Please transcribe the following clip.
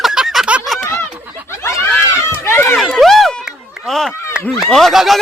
Woo! Oh, go, go, go!